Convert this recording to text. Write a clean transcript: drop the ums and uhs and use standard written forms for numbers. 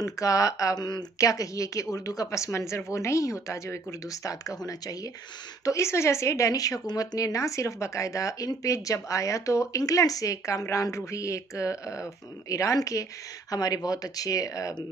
उनका क्या कहिए कि उर्दू का पस मंज़र वो नहीं होता जो एक उर्दू उस्ताद का होना चाहिए। तो इस वजह से डैनिश हुकूमत ने ना सिर्फ बाकायदा इन पेज जब आया तो इंग्लैंड से कामरान रूही, एक ईरान के हमारे बहुत अच्छे।